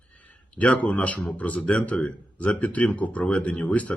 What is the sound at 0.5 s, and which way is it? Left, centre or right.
Speech, left.